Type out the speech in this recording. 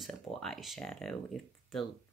Simple eyeshadow. If the